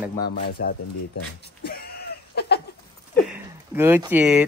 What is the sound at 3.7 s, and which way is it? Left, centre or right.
Speech, centre.